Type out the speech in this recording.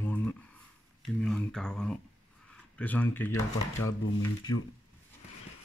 Che mi mancavano. Ho preso anche qualche album in più.